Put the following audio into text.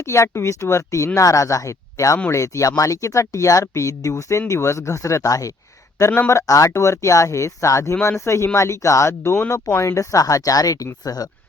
या ट्विस्टवरती नाराज आहेत, त्यामुळेच या मालिकेचा TRP दिवसेंदिवस घसरत आहे. तर नंबर 8 वरती आहे साधी माणसं ही मालिका 2.6च्या रेटिंगसह.